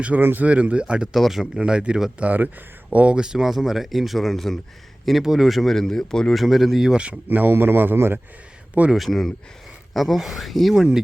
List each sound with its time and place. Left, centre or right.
0.2 s a man's voice: right
0.4 s speech: right
1.1 s speech: centre
1.5 s speech: centre
6.4 s speech: centre
7.3 s a man's voice: right
9.0 s speech: centre